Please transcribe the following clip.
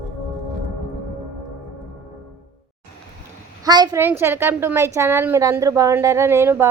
Hi friends, welcome to my channel. మీరు అందరూ బాగుండారా? నేను.